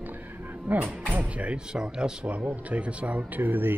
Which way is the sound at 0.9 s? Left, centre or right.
Right.